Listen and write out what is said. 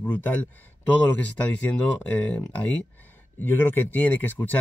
Brutal todo lo que se está diciendo ahí. Yo creo que tiene que escuchar.